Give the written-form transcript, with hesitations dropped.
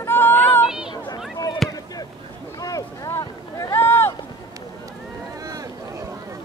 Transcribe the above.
Go!